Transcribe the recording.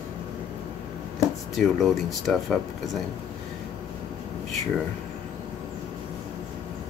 It's still loading stuff up because I'm sure.